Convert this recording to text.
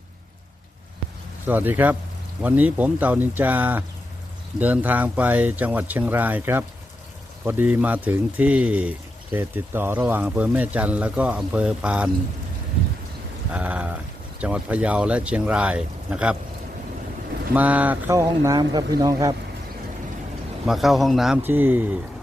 สวัสดีครับ วันนี้ผมเต่านินจา เดินทางไปจังหวัดเชียงรายครับ พอดีมาถึงที่เขตติดต่อระหว่างอำเภอแม่จันแล้วก็อำเภอพาน จังหวัดพะเยาและเชียงรายนะครับ มาเข้าห้องน้ำครับพี่น้องครับ มาเข้าห้องน้ำที่